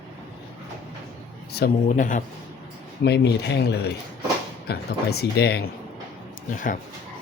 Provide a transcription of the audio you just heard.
Smooth นะครับ ไม่มีแท่งเลย ต่อไปสีแดง นะครับ